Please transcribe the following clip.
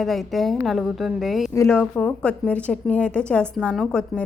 అయితే నలుగుతుంది. ఈలోపు కొత్తిమీర చట్నీ అయితే చేస్తున్నాను. కొత్తిమీర.